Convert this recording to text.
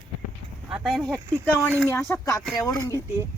आता आहे ना, ह्या टिकावानी मी अशा काकऱ्या ओढून घेते.